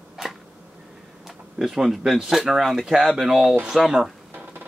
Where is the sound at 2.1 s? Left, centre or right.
Centre.